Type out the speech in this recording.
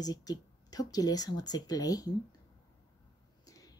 Sikj toopjeläst haben, waut see jleichen.